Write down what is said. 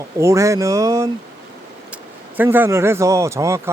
올해는 생산을 해서 정확한.